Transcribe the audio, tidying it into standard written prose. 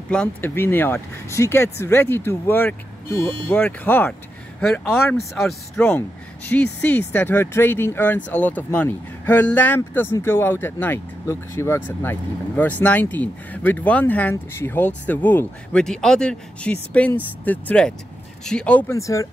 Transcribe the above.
Plant a vineyard. She gets ready to work hard. Her arms are strong. She sees that her trading earns a lot of money. Her lamp doesn't go out at night. Look, she works at night even. Verse 19. With one hand she holds the wool. With the other she spins the thread. She opens her